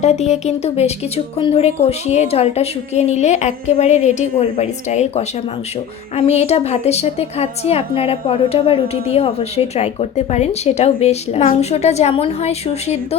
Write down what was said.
দিয়ে কিন্তু বেশ কিছুক্ষণ ধরে কষিয়ে জলটা শুকিয়ে নিলে একেবারে রেডি গোলবাড়ি স্টাইল কষা মাংস। আমি এটা ভাতের সাথে খাচ্ছি, আপনারা পরোটা বা রুটি দিয়ে অবশ্যই ট্রাই করতে পারেন, সেটাও বেশ লাগে। মাংসটা যেমন হয় সুসিদ্ধ,